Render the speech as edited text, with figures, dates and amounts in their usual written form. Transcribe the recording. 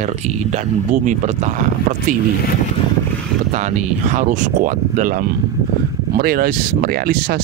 NKRI dan bumi pertiwi. Petani harus kuat dalam merealisasikan.